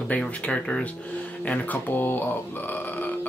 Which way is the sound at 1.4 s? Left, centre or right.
Left.